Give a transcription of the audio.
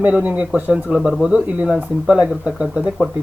ಮೇಲೂ ನಿಮಗೆ ಕ್ವಶನ್ಸ್ಗಳು ಬರ್ಬೋದು. ಇಲ್ಲಿ ನಾನು ಸಿಂಪಲ್ ಆಗಿರ್ತಕ್ಕಂಥದ್ದೇ ಕೊಟ್ಟಿದ್ದೀನಿ.